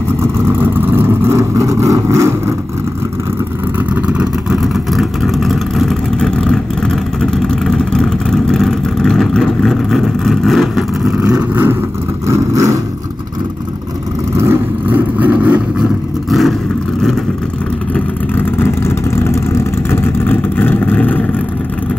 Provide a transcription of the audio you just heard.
(no speech)